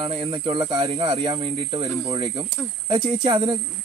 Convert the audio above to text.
എന്നൊക്കെയുള്ള കാര്യങ്ങൾ അറിയാൻ വേണ്ടിയിട്ട് വരുമ്പോഴേക്കും അത് ചേച്ചി അതിന്.